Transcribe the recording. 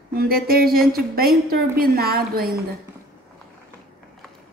Um detergente bem turbinado ainda.